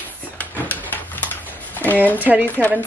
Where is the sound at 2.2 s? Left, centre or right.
Right.